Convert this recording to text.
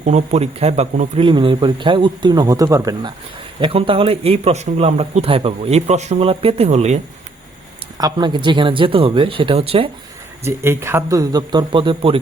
কোনো পরীক্ষায় বা কোনো প্রিলিমিনারি পরীক্ষায় উত্তীর্ণ হতে পারবেন না। এখন তাহলে এই প্রশ্নগুলো আমরা কোথায় পাবো? এই প্রশ্নগুলো পেতে হলে আপনাকে যেখানে যেতে হবে সেটা হচ্ছে যে এই খাদ্য অধিদপ্তর পদে।